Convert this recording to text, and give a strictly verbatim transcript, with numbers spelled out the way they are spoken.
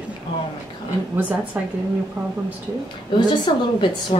Oh my God. And was that side giving you problems too? It was just a little bit sore.